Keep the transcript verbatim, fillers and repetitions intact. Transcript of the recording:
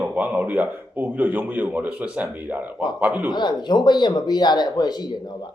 တော့ကွာငါတို့ကပို့ပြီးတော့ရုံးမရုံငါတို့ဆွဲဆန့်ပေးတာကွာ။ဘာဖြစ်လို့လဲ။ အဲ့ဒါရုံးပိတ်ရက်မပေးရတဲ့အဖွဲ့ရှိတယ်နော်ဗျ။